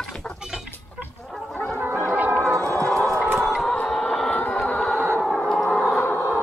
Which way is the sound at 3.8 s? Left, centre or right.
Centre.